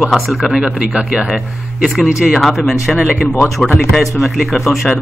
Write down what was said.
हासिल करने का तरीका क्या है। इसके नीचे यहाँ पे मेंशन है लेकिन बहुत छोटा लिखा है, इस पर मैं क्लिक करता हूँ शायद।